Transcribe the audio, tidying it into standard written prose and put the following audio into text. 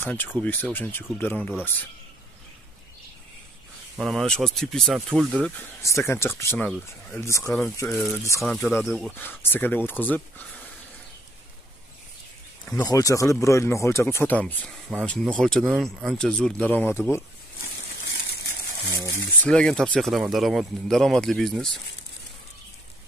Qancha ko'p eksa, o'shancha ko'p daromad olasiz. Mana shu hozir teplitsani to'ldirib, stakancha qilib tashlanadi. Ildiz qalamchalarni stakanlarga o'tkazib, niholcha qilib, bir oylik niholcha qilib sotamiz. Mana shu niholchadan ancha zo'r daromadi bor. Sizlarga ham tavsiya qilaman, daromadli biznes.